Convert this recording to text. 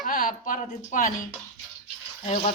हा, परातीत पाणी. हे बघा.